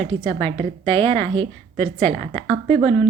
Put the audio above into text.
साठीचा बॅटर तयार आहे. तर चला आता आप्पे बनवून.